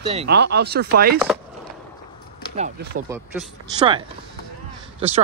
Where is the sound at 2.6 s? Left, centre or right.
Right.